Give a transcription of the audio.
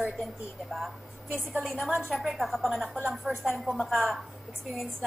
Uncertainty, di ba? Physically naman, syempre, kakapanganak ko lang, first time ko maka-experience.